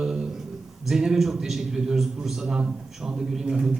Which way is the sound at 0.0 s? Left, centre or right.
Centre.